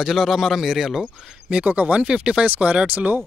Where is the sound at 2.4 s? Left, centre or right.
Right.